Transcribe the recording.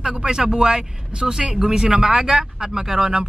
Tagumpay sa buhay, susi, gumising na maaga at magkaroon ng